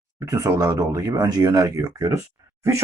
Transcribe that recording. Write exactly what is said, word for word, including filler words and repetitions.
Bütün sorularda olduğu gibi önce yönergeyi okuyoruz. Which